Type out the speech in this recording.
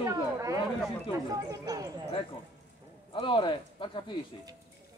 No vin sintude. Eco. Alore, par capîsi,